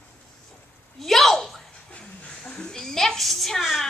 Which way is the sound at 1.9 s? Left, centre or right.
Left.